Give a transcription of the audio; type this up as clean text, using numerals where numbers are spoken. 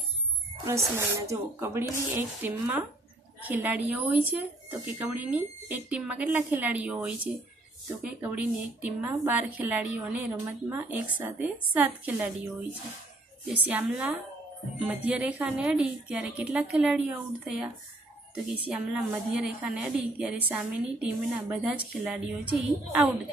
પ્રશ્ન એના જો, કબડ્ડીની એક ટીમમાં ખેલાડીઓ હોય છે. તો કે કબડ્ડીની એક ટીમમાં કેટલા ખેલાડીઓ હોય છે? તો કે કબડ્ડીની એક ટીમમાં 12 ખેલાડીઓ અને રમતમાં એક સાથે 7 ખેલાડીઓ હોય છે. જો શ્યામલા મધ્યરેખાને અડી ત્યારે કેટલા ખેલાડીઓ આઉટ થયા? તો કે શ્યામલા મધ્યરેખાને અડી ત્યારે સામેની ટીમના બધા જ ખેલાડીઓ છે એ આઉટ.